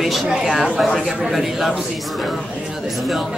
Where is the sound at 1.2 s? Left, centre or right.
Centre.